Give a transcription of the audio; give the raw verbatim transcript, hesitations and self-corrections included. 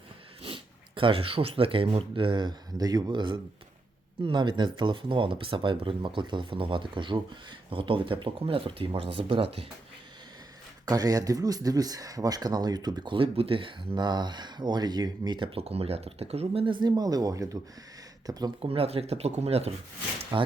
Каже, що ж таке, я йому е, даю, е, навіть не телефонував, написав вайберу, нема коли телефонувати. Кажу, готовий теплоакумулятор, твій можна забирати. Каже, я дивлюсь, дивлюсь ваш канал на Ютубі, коли буде на огляді мій теплоакумулятор. Та кажу, ми не знімали огляду. Теплоакумулятор як теплоакумулятор. А.